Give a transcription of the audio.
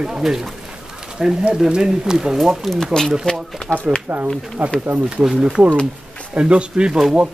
Gate, and had many people walking from the port upper town which was in the Forum, and those people walking.